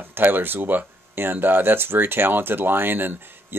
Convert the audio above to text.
Tyler Zuba, and that's a very talented line. And